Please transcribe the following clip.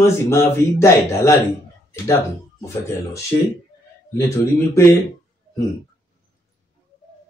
Wọ́n sì máa fi dá ẹ̀dá láre. Ẹ dákun, mo fẹ́ kẹ́ ẹ lọ ṣe é nítorí wípé.